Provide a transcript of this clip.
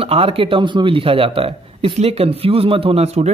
Are के terms में भी लिखा जाता है, इसलिए कंफ्यूज मत होना स्टूडेंट।